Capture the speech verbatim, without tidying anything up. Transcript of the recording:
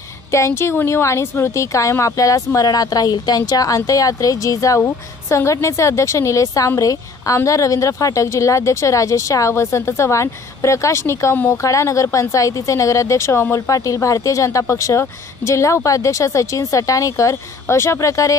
त्यांची उणीव आणि स्मृती कायम आपल्याला स्मरणात राहील. त्यांच्या अंत्ययात्रेत जिजाऊ संघटनेचे अध्यक्ष निलेश सांबरे, आमदार रवींद्र फाटक, जिल्हाध्यक्ष राजेश शहा, वसंत चव्हाण, प्रकाश निकम, मोखाडा नगरपंचायतीचे नगराध्यक्ष अमोल पाटील, भारतीय जनता पक्ष जिल्हा उपाध्यक्ष सचिन सटाणेकर अशा प्रकारे.